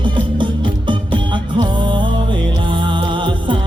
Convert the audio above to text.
ขอเวลา